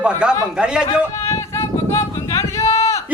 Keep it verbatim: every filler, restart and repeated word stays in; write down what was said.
ભગા ભંગારિયા જેવો. ભગો ભંગારિયો.